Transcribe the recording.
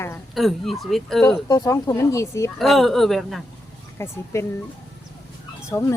เออ 21 เออ ตัว 2 ทุ่มมัน 20 เออ เออ แบบนั้น ก็สิเป็น 21